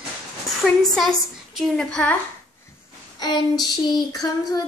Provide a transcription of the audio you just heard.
Princess Juniper, and she comes with